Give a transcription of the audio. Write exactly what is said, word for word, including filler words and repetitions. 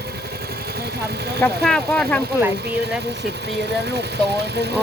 เคยทำจน กับข้าวก็ทำเก่ง หลายปีแล้วนะเป็นสิบปีแล้วนะลูกโตแล้ว